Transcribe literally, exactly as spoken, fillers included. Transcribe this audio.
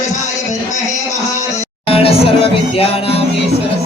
సర్వవిద్యానాం ఈశ్వర.